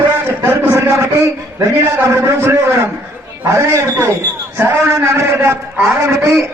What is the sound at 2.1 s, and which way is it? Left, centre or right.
Speech, right.